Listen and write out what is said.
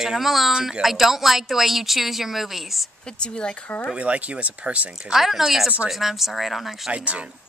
Home Alone. I don't like the way you choose your movies. But do we like her? But we like you as a person. I don't know you as a person. I'm sorry. I don't actually know. I do.